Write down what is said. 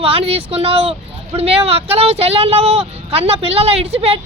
వాణి తీసుకున్నావు. ఇప్పుడు మేము అక్కలము చెల్లెళ్ళము కన్న పిల్లలు ఇడిచిపెట్టి.